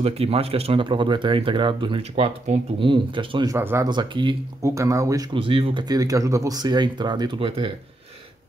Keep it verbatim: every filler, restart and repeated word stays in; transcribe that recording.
Aqui mais questões da prova do E T E Integrado dois mil e vinte e quatro ponto um, questões vazadas aqui, o canal exclusivo, que é aquele que ajuda você a entrar dentro do E T E.